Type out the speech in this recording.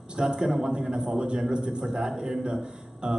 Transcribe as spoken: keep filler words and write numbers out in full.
So that's kind of one thing, and I follow generous tip for that. And uh, uh,